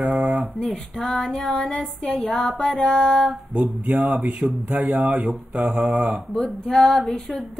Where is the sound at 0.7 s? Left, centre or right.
Left.